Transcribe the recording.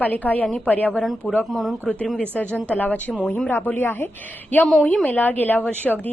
पालिका यांनी पर्यावरण पूरक म्हणून कृत्रिम विसर्जन तलावाची मोहीम राबवली आहे. या मोहिमेला गेल्या वर्षी अगदी.